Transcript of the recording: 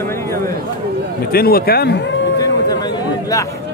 200 وكام؟ 280 لحم.